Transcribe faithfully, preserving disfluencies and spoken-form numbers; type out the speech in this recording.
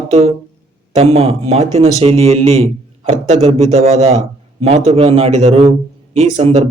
ಮತ್ತು ತಮ್ಮ ಮಾತಿನ ಶೈಲಿಯಲ್ಲಿ ಅರ್ಥಗರ್ಭಿತವಾದ ಮಾತುಗಳನ್ನಾಡಿದರು. ಈ ಸಂದರ್ಭ.